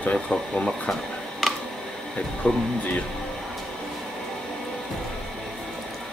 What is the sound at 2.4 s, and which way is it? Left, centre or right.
Speech, left.